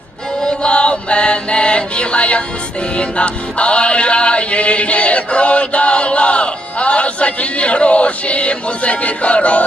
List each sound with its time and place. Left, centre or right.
0.4 s chant: left
2.9 s music: left